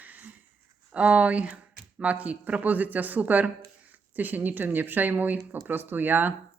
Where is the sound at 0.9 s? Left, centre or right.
Centre.